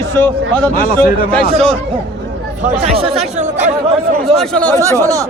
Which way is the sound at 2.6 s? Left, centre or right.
Right.